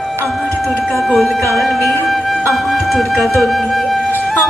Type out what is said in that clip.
আমার দুর্গা গোলগাল মেয়ে, আমার দুর্গা তন্নি।